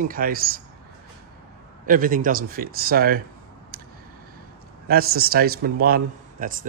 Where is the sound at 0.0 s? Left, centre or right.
Right.